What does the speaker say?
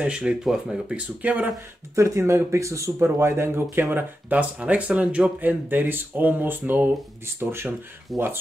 Essentially 12 megapixel camera. The 13 megapixel super wide angle camera does an excellent job and there is almost no distortion whatsoever.